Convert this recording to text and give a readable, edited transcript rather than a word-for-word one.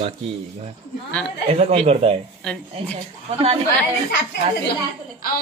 बाकी ऐसा कौन करता है? पता नहीं।